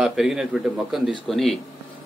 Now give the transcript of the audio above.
పెరిగినటువంటి మొక్కను తీసుకొని